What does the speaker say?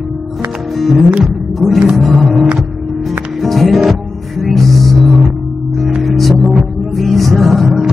Le goût du vent tellement puissant sur mon visage.